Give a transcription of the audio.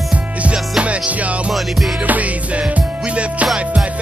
It's just a mess, y'all. Money be the reason we live trife life.